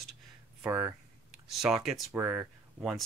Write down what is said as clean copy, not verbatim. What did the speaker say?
For sockets where one